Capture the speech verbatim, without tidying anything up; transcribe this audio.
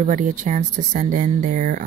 Everybody a chance to send in their